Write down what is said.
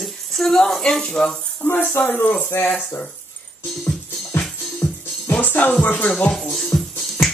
It's a long intro. I might start a little faster. Most time we work for the vocals.